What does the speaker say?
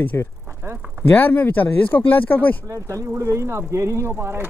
रही फिर, गैर में भी चल रही है। इसको क्लच का कोई प्लेट चली उड़ गई ना, अब गियर ही नहीं हो पा रहा है।